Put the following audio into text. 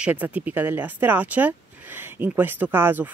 Scienza tipica delle asteracee, in questo caso